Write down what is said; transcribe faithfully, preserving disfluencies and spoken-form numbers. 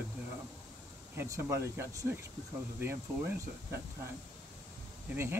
Uh, had somebody got sick because of the influenza at that time. And they had.